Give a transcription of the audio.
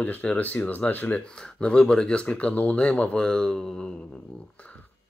Сегодняшней России назначили на выборы несколько ноунеймов.